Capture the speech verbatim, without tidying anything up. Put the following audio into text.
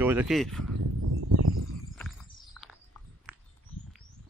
Enjoy the cave.